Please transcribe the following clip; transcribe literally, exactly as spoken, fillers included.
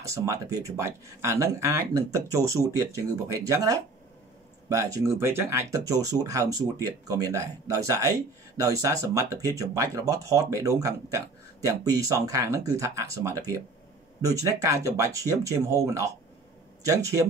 សមត្ថភាពច្បាច់ អាហ្នឹងអាចនឹងទឹកចូលសួតទៀត ជំងឺប្រភេទអញ្ចឹងណា។ បាទ ជំងឺប្រភេទអញ្ចឹងអាចទឹកចូលសួត ហើមសួតទៀតក៏មានដែរ។ ដោយសារអី? ដោយសារសមត្ថភាពច្បាច់របស់ថតបេះដូងខាងទាំងពីរសងខាងហ្នឹង គឺថាអសមត្ថភាព ដូច្នេះការច្បាច់ឈាម ឈាមហូរមិនអស់ អញ្ចឹងឈាម